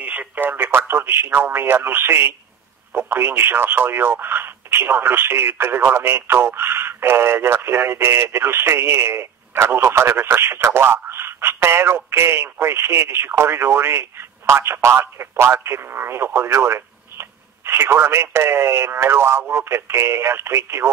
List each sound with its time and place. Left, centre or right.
0.0 s speech: right